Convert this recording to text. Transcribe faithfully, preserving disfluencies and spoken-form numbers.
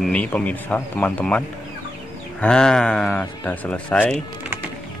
Ini pemirsa, teman-teman. Nah, sudah selesai.